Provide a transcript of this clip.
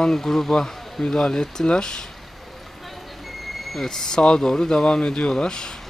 Gruba müdahale ettiler. Evet, sağa doğru devam ediyorlar.